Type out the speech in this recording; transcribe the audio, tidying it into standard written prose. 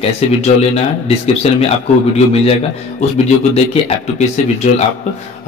कैसे विड्रॉल लेना है, डिस्क्रिप्शन में आपको वो वीडियो मिल जाएगा। उस वीडियो को देख के App2Pay से विड्रॉल आप